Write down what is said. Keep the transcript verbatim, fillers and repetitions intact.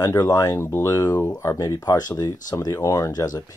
Underlying blue or maybe partially some of the orange as it